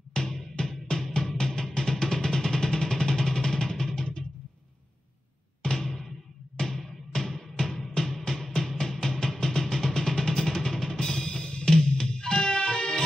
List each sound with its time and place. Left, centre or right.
0.1 s music: centre
5.8 s music: centre